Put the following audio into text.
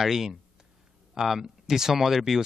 Marine. These some other views.